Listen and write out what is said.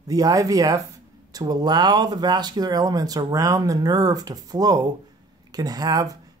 The IVF, to allow the vascular elements around the nerve to flow, can have